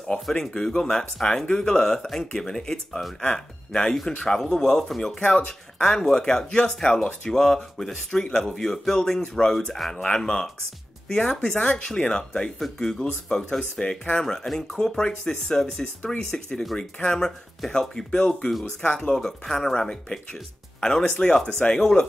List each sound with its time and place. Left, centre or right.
0.0 s speech: centre